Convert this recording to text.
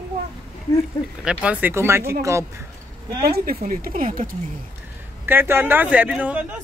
Réponse ekomaki cop. Opanzi defone tokona na kati. Ke tendance ya bino.